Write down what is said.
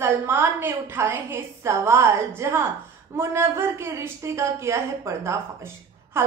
सलमान ने उठाए हैं सवाल, जहां मुनव्वर के रिश्ते का किया है पर्दाफाश।